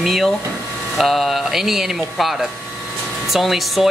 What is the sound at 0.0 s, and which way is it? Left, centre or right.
Speech, centre.